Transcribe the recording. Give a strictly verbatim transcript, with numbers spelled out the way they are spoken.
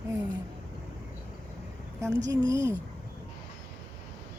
예. 양진이.